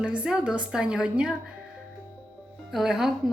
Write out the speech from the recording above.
Не взяв до останнього дня елегантно.